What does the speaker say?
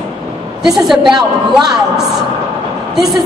This is about lives. This is